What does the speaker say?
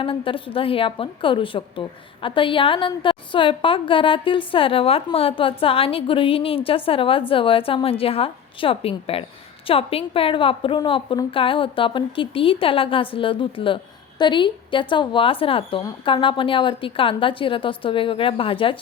नंतर सुद्धा हे आपण करू शकतो. आता यानंतर स्वयंपाकघरातील सर्वात महत्त्वाचा आणि गृहिणींच्या सर्वात जवळचा म्हणजे हा chopping pad. Chopping pad वापरून वापरून काय होतं, आपण कितीही त्याला घासलं धुतलं तरी त्याचा वास राहतो, कारण आपण यावरती कांदा चिरत असतो, वेगवेगळ्या भाज्या.